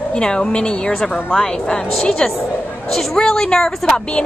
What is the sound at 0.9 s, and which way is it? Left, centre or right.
A woman's voice, centre.